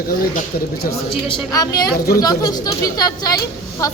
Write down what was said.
ডাক্তারের বিচার চাই। আমি এর যথেষ্ট বিচার চাই।